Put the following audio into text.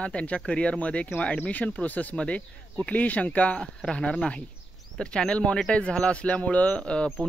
त्यांच्या करिअरमध्ये किंवा ॲडमिशन प्रोसेसमध्ये कुठलीही शंका राहणार नाही. तर चॅनल मॉनिटाईज झाला असल्यामुळं पुन्हा.